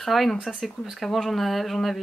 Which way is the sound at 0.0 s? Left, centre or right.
Centre.